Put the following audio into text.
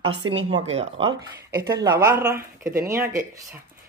Así mismo ha quedado, ¿vale? Esta es la barra que tenía que, o sea,